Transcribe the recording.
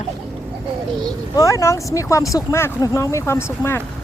โอ้ยน้องมีความสุขมากน้องมีความสุขมาก